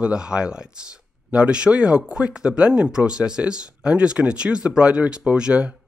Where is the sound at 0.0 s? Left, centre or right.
Centre.